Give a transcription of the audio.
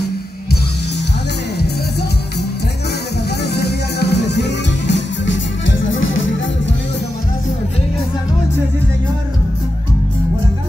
Ándale. Traigan de cantar este día, claro que sí. El saludo musical de los amigos de Amarrazo Norteño esta noche, sí señor. Por acá.